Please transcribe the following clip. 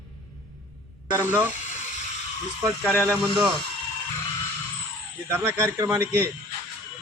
నగరంలో మున్సిపల్ కార్యాలయం ముందు ఈ ధర్నా కార్యక్రమానికి.